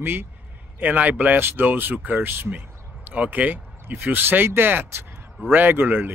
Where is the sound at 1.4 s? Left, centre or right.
Right.